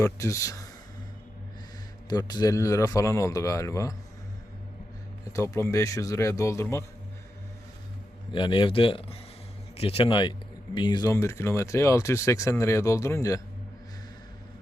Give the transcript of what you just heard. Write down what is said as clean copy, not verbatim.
400 450 lira falan oldu galiba. Toplam 500 liraya doldurmak, yani evde geçen ay 1111 kilometreye 680 liraya doldurunca.